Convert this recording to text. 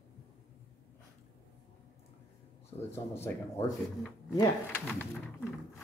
So it's almost like an orchid. Yeah. Mm-hmm.